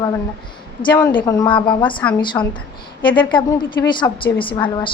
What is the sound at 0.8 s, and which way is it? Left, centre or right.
A woman's voice, centre.